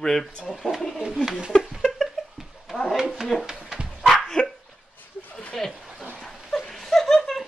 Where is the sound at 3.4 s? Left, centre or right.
Centre.